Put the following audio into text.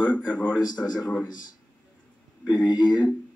Errores tras errores. Viví.